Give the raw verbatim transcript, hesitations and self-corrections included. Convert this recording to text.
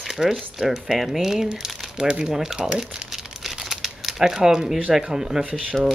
First, or fan made, whatever you want to call it. I call them, usually I call them unofficial.